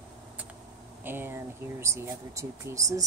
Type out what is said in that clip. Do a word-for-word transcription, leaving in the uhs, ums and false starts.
And here's the other two pieces.